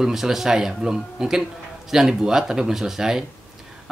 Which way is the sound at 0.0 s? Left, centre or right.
Centre.